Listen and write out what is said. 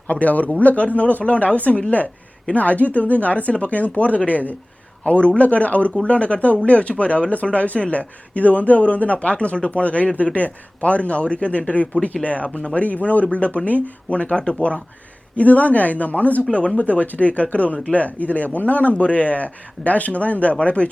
அப்படி அவருக்கு உள்ள கருத்து இருந்தா கூட சொல்ல வேண்டிய அவசியம் இல்லை. ஏன்னா அஜித் வந்து இங்கே அரசியல் பக்கம் எதுவும் போகிறது கிடையாது. அவர் உள்ள அவருக்கு உள்ளான கருத்தை அவர் உள்ளே வச்சுப்பார், அவர் வெளில சொல்கிற அவசியம் இல்லை. இதை வந்து அவர் வந்து நான் பார்க்கலன்னு சொல்லிட்டு போனதை கையில் எடுத்துக்கிட்டு பாருங்க அவருக்கே இந்த இன்டர்வியூ பிடிக்கல அப்படின்ற மாதிரி இவனே ஒரு பில்டப் பண்ணி உன்னை காட்டு போகிறான். இதுதாங்க இந்த மனசுக்குள்ளே வன்மத்தை வச்சுட்டு கற்கிறது ஒன்று இருக்குல்ல, இதில் முன்னா நம்பர் டேஷுங்க தான் இந்த வடை.